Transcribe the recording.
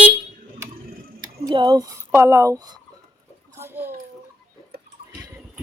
যাও, পালাও।